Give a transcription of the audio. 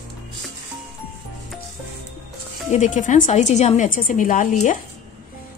ये देखिए फ्रेंड्स, सारी चीज़ें हमने अच्छे से मिला ली है।